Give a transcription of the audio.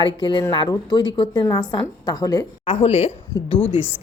নারকেলের নাড়ু তৈরি করতে না চান তাহলে দুধ।